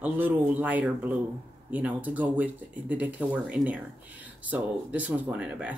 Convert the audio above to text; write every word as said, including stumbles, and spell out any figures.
A little lighter blue, you know, to go with the decor in there. So this one's going in the bathroom.